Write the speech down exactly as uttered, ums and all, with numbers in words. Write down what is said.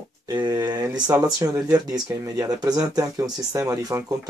E l'installazione degli hard disk è immediata. È presente anche un sistema di fan control.